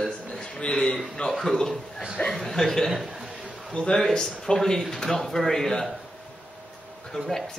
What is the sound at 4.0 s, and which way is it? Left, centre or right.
A man's voice, centre.